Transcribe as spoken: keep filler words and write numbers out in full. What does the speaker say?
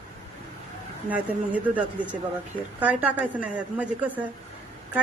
नाहीतर मग हे दुधातलीच आहे बघा खीर. काय टाकायचं नाही ह्यात, म्हणजे कसं. काय.